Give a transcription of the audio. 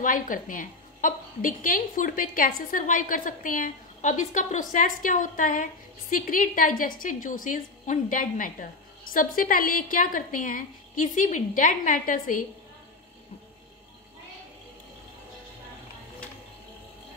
Survive करते हैं। अब डिकेइंग फूड पे कैसे सर्वाइव कर सकते हैं? अब इसका प्रोसेस क्या होता है? Secrete digested juices on dead matter. सबसे पहले ये क्या करते हैं, किसी भी डेड मैटर से।